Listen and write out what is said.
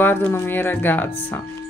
Guarda una mia ragazza.